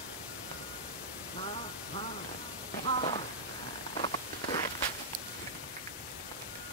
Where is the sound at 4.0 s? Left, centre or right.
Centre.